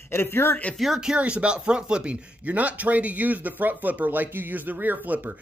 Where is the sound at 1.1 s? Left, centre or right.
Right.